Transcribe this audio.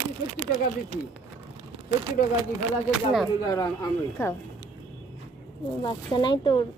70 টাকা দিচ্ছি, 70 টাকা দিয়ে ফেলাছে। না। আমি খাও, বাচ্চা নাই তো।